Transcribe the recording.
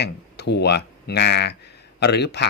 ง ถั่ว งา หรือผัก